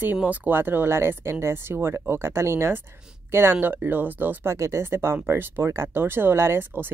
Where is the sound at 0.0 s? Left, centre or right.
Right.